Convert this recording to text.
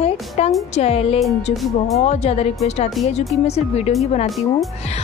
है टंग चैलेंज, जो कि बहुत ज़्यादा रिक्वेस्ट आती है, जो कि मैं सिर्फ वीडियो ही बनाती हूँ।